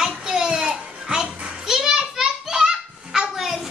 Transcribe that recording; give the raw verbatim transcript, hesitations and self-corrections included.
I do it. I see my foot there? I win.